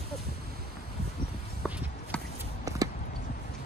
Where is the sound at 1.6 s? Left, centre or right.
Centre.